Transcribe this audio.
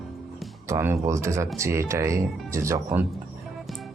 তো আমি বলতে চাচ্ছি এটাই যে যখন